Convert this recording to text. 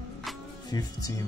50.